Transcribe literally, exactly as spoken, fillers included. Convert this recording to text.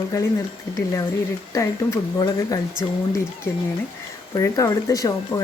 കളി നിർത്തിയിട്ടില്ല. അവർ ഇരുട്ടായിട്ടും ഫുട്ബോളൊക്കെ കളിച്ചുകൊണ്ടിരിക്കുക തന്നെയാണ്. അപ്പോഴേക്കും അവിടുത്തെ ഷോപ്പ്.